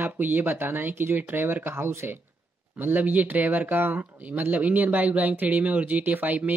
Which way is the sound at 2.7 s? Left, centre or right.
Right.